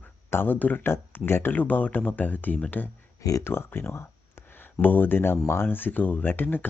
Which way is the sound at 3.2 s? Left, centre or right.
Left.